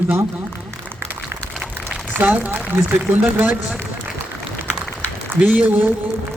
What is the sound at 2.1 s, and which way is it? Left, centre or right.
Speech, right.